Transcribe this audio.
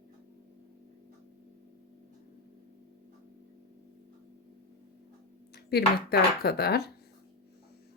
Bir miktar kadar.